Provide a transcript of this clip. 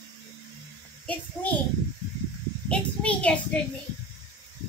It's me. It's me yesterday.